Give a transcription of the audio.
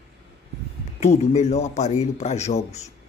Tudo, o melhor aparelho para jogos.